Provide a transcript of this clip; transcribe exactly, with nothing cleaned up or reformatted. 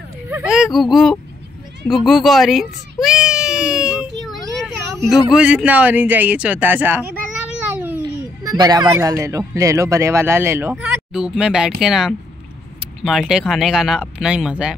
गुगू गुगू को ऑरेंज, गुगू जितना ऑरेंज चाहिए छोटा सा। बड़ा वाला ले लो, ले लो, बड़े वाला ले लो। धूप में बैठ के ना माल्टे खाने का ना अपना ही मज़ा है।